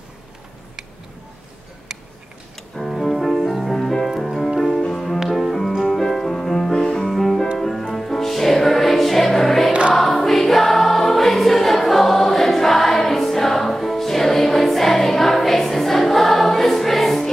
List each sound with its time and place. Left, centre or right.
2.8 s music: centre
7.1 s music: centre
9.7 s choir: right
9.9 s choir: centre